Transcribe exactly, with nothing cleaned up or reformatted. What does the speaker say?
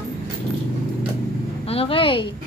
Ano kay?